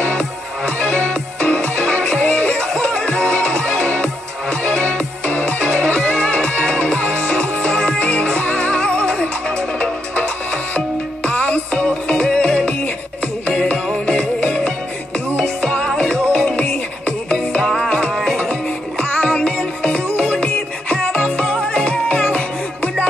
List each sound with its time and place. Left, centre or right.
0.0 s music: left
2.6 s music: centre
8.7 s music: centre
10.1 s music: left
17.6 s music: centre; by 20.4 s left
21.2 s music: centre